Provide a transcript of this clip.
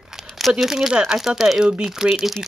But the other thing is that I thought that it would be great if you